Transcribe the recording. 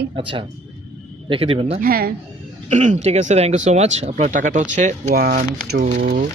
আচ্ছা, রেখে দিবেন না? হ্যাঁ। ঠিক আছে, thank you so much. আপনার টাকাটা হচ্ছে 1 2।